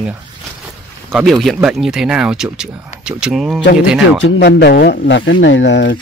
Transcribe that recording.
Có biểu hiện bệnh như thế nào, triệu chứng như thế nào? Triệu chứng ban đầu là cái này là.